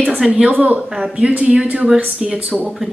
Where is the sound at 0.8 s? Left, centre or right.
Right.